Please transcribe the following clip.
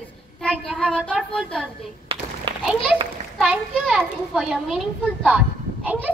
Thank you. Have a thoughtful Thursday. English, thank you, Yasin, for your meaningful thought. English.